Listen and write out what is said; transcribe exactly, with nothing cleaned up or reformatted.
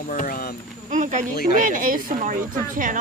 Um, Oh my god, you can be an A S M R YouTube channel.